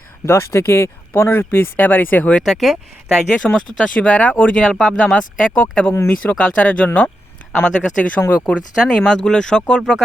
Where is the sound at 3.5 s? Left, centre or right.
Centre.